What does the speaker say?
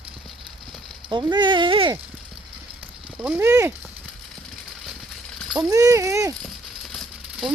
언니! 언니! 언니!